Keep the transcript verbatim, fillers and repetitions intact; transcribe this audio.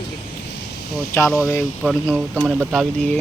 તો ચાલો, હવે ઉપરનું તમને બતાવી દઈએ.